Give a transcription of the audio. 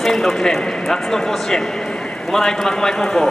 2006年夏の甲子園、駒大苫小牧高校。